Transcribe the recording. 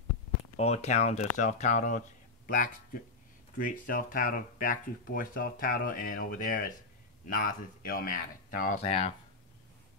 Old Town, their self-titled, Blackstreet self-titled, Backstreet Boys self-titled, and over there is Nas's Illmatic. I also have.